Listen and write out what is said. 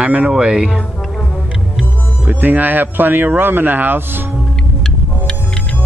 Liming away. Good thing I have plenty of rum in the house.